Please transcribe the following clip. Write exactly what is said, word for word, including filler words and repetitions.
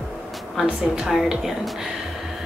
Honestly, I'm tired and